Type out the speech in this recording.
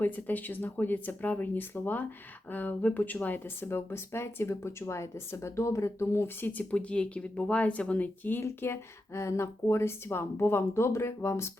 Те, що знаходяться правильні слова, ви почуваєте себе в безпеці, ви почуваєте себе добре, тому всі ці події, які відбуваються, вони тільки на користь вам, бо вам добре, вам спокійно.